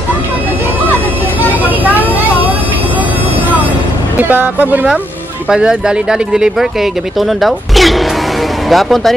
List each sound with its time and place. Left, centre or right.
4.2 s speech: right; by 9.1 s centre